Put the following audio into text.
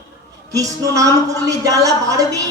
কৃষ্ণ নাম করলে জ্বালা বাড়বে।